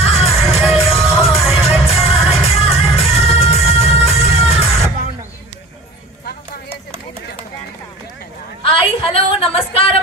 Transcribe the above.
Hi, hello, నమస్కారం.